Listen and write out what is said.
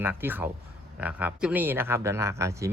หนักที่เขานะครับคลิปนี้นะครับดาราคาชิ